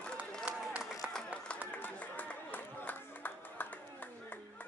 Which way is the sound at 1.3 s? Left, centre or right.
Centre.